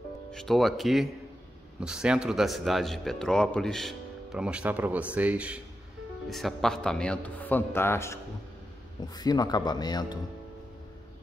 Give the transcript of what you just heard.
Estou aqui no centro da cidade de Petrópolis para mostrar para vocês esse apartamento fantástico, com fino acabamento.